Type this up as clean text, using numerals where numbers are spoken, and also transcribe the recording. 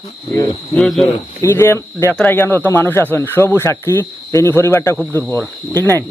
এই যে দেখতরা ইখানো যত মানুষ আছইন, সবউ সাক্ষী যে ই পরিবারটা খুব দুর্বল, ঠিক নায়?